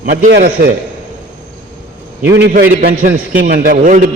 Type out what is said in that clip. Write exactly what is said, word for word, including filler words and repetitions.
மத்திய அரசு unified pension scheme என்ற ஓல்டு.